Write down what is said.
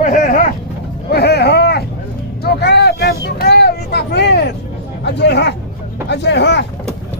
Toca, toca, pra frente.